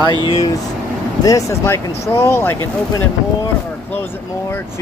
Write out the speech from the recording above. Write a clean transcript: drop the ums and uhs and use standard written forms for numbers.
I use this as my control. I can open it more or close it more.